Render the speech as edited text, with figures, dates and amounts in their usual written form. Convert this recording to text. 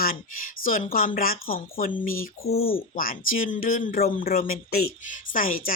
ส่วนความรักของคนมีคู่หวานชื่นรื่นรมโรแมนติก ใส่ใจ